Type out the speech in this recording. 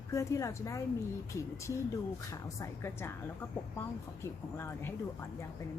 เพื่อที่เราจะได้มีผิวที่ดูขาวใสกระจ่างแล้วก็ปกป้องของผิวของเราเนี่ยให้ดูอ่อนเยาว์ไป